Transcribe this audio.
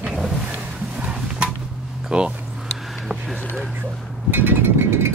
Cool. She's a great truck.